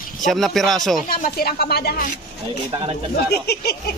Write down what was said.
9 na piraso. Ano, masira ang kamadahan. Nakikita ka ng tsanda, no?